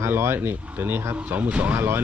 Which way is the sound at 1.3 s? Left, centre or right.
Right.